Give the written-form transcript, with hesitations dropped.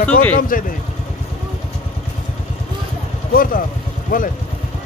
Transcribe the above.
کور کم چاہیدے؟ کور تا؟ بولے۔